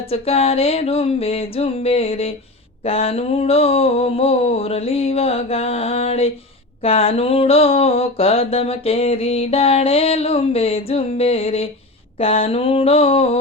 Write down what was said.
લચકારે રૂંબે ઝુંબે રે, કાનુડો મોરલી વગાડે. કાનુડો કદમ કેરી ડાળે લુંબે ઝુંબે રે, કાનુડો.